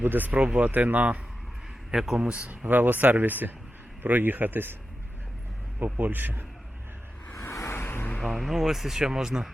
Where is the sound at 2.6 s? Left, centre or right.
Right.